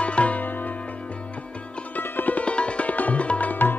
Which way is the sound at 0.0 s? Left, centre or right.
Left.